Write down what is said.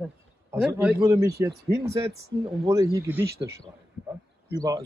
Also ich würde mich jetzt hinsetzen und würde hier Gedichte schreiben. Ja? Über